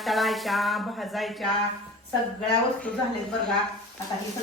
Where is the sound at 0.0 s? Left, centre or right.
Centre.